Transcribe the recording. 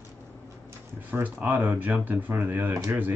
Your first auto jumped in front of the other jersey.